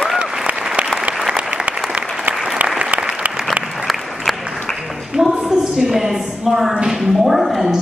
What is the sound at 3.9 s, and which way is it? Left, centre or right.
Applause, centre.